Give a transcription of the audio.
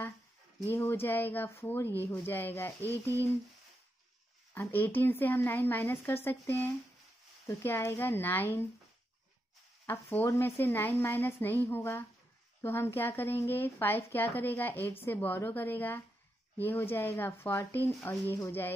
ये हो जाएगा 4, ये हो जाएगा 18। अब 18 से हम 9 माइनस कर सकते हैं तो क्या आएगा 9। अब 4 में से 9 माइनस नहीं होगा तो हम क्या करेंगे, 5 क्या करेगा, 8 से बोरो करेगा, ये हो जाएगा 14 और ये हो जाएगा।